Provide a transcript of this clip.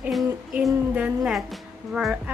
In the net, where